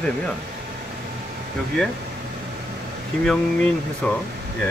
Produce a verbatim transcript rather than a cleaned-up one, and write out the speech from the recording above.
되면 여기에 김영민 해서 예.